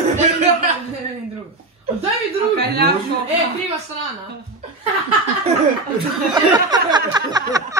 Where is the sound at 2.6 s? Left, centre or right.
Right.